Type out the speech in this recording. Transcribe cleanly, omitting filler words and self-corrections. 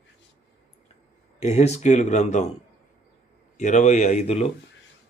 యెహెజ్కేలు గ్రంథం 25లో.